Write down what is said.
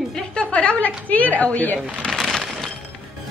ريحته فراولة كثير قوية.